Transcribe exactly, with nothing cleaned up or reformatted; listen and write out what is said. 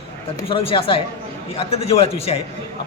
तर दुसरा विषय असा आहे की अत्यंत जिव्हाळ्याचा विषय आहे.